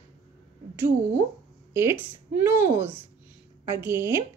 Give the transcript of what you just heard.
Do its nose. Again.